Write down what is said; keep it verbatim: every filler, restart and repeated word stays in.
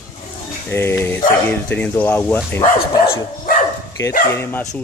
Eh, seguir teniendo agua en este espacio que tiene más uso.